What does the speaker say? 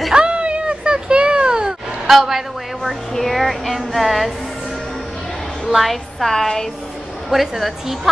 Oh, you look so cute. Oh, by the way, we're here in this life-size, what is it, a teapot?